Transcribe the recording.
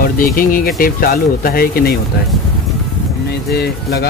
और देखेंगे कि टेप चालू होता है कि नहीं होता है। हमने इसे लगा।